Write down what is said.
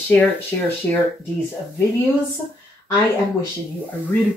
Share, share, share these videos. I am wishing you a really